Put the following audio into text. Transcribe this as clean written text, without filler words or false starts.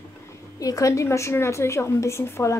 Ihr könnt die Maschine natürlich auch ein bisschen voller